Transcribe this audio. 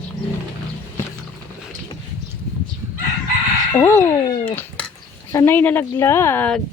Oh! Sanay nalaglag.